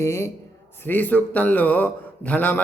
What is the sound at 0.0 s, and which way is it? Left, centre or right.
Speech, left.